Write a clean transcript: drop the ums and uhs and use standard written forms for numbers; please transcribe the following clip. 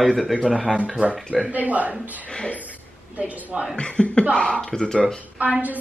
That they're going to hang correctly. They won't, because they just won't. But because it's us. I'm just